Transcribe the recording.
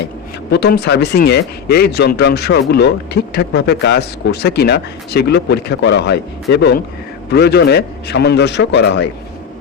প্রথম সার্ভিসিংয়ে এই যন্ত্রাংশগুলো ঠিকঠাকভাবে কাজ করছে কিনা সেগুলো পরীক্ষা করা হয় এবং প্রয়োজনে সামঞ্জস্য করা হয়।